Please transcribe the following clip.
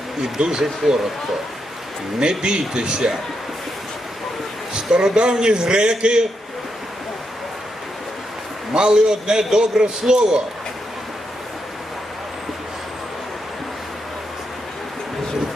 І дуже коротко. Не бійтеся. Стародавні греки мали одне добре слово.